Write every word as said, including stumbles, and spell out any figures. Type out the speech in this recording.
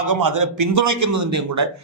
അതിനെ പിന്തുണയ്ക്കുന്നതിന്റെയും കൂടെ.